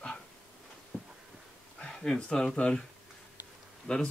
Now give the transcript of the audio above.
Det eneste er at det er.